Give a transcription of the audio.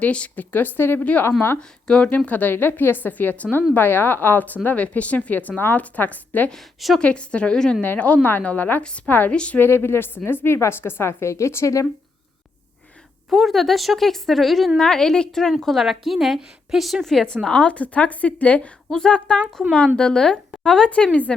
Değişiklik gösterebiliyor ama gördüğüm kadarıyla piyasa fiyatının bayağı altında ve peşin fiyatını 6 taksitle Şok Ekstra ürünlerini online olarak sipariş verebilirsiniz. Bir başka sayfaya geçelim. Burada da Şok Ekstra ürünler elektronik olarak yine peşin fiyatını 6 taksitle uzaktan kumandalı hava temizleme.